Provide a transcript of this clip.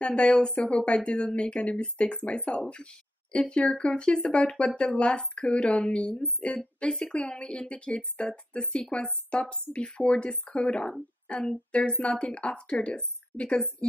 And I also hope I didn't make any mistakes myself. If you're confused about what the last codon means, it basically only indicates that the sequence stops before this codon and there's nothing after this, because